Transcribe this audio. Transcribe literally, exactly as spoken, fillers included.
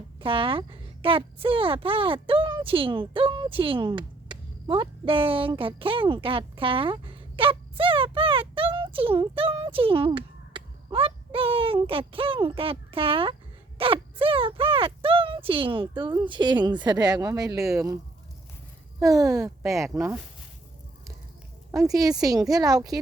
ขา กัดเสื้อผ้าตุ้งชิง ตุ้งชิง มดแดงกัดแข้งกัดขา กัดเสื้อผ้าตุ้งชิง ตุ้งชิง มดแดงกัดแข้งกัดขา กัดเสื้อผ้าตุ้งชิง ตุ้งชิง แสดงว่าไม่ลืม เออ แปลกเนาะ บางทีสิ่งที่เราคิด